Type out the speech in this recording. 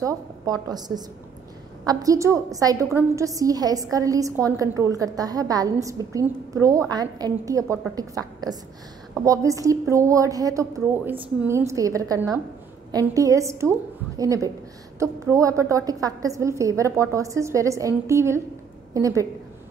Of apoptosis. अब ये जो साइटोक्रोम जो सी है, इसका रिलीज कौन कंट्रोल करता है? Balance between pro and anti apoptotic factors. अब obviously pro word है तो pro is means favour करना, anti is to inhibit. तो pro apoptotic factors will favour apoptosis, whereas anti will inhibit.